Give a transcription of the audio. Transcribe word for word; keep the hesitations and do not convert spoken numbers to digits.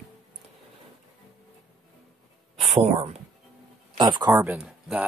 form of carbon. The